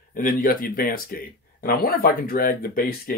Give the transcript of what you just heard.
And then you got the advanced gate. And I wonder if I can drag the base gate.